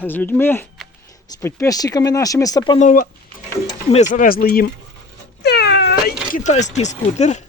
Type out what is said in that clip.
З людьми, з підписчиками нашими Сапанова. Ми завезли їм китайський скутер.